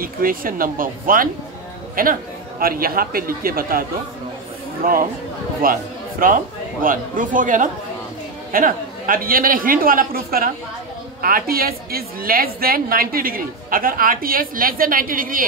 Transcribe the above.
Equation number 1 है ना, और यहाँ पे लिख के बता दो फ्रॉम 1 प्रूफ हो गया ना, है ना। अब ये मैंने हिंट वाला प्रूफ करा, RTS is less than 90 degree. अगर RTS less than 90 degree है।